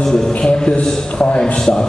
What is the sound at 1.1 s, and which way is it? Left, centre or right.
Speech, left.